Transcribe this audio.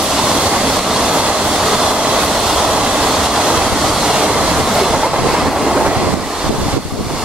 (no speech)